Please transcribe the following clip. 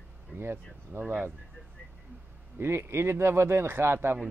Нет? Ну ладно. Или на ВДНХ там.